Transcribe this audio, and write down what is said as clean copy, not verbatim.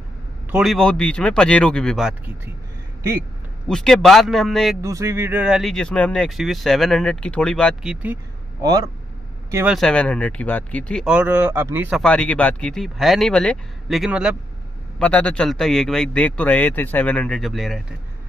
थोड़ी बहुत बीच में पजेरो की भी बात की थी, ठीक। उसके बाद में हमने एक दूसरी वीडियो डाली जिसमें हमने XUV 700 की थोड़ी बात की थी और केवल 700 की बात की थी और अपनी सफारी की बात की थी। है नहीं भले, लेकिन मतलब पता तो चलता ही है कि भाई देख तो रहे थे 700 जब ले रहे थे।